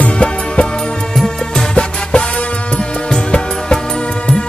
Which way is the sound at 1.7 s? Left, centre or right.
Left.